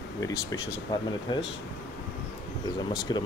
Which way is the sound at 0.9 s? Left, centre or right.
Centre.